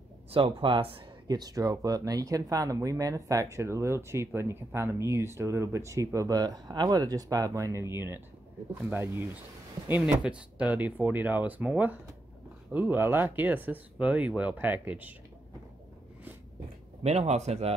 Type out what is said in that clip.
So price gets drove up. Now you can find them remanufactured a little cheaper, and you can find them used a little bit cheaper, but I would have just buy a brand new unit and buy used, even if it's $30, $40 more. Ooh, I like this. It's very well packaged. Been a while since I